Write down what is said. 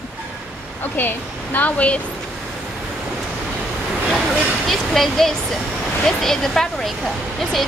Okay, now we display this. This is the fabric. This is